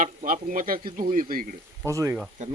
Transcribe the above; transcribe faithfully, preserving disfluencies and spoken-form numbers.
आपण मग ती धुवून येतं इकडे. असं आहे का?